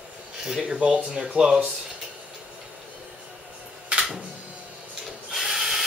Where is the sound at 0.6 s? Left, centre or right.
Right.